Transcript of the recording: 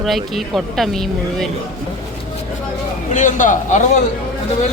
രൂപയ്ക്ക് ഈ കൊട്ട മീൻ മുഴുവൻ. പുളിയുണ്ടോ? 60.